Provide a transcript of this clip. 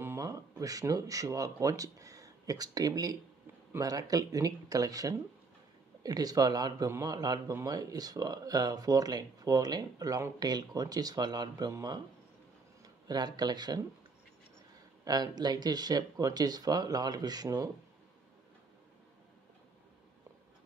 Brahma, Vishnu, Shiva conch, extremely miracle unique collection. It is for Lord Brahma. Lord Brahma is for four line long tail conch is for Lord Brahma. Rare collection. And like this shape conch is for Lord Vishnu.